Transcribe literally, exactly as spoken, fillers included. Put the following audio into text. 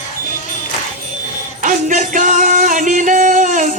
अंगर कानीन.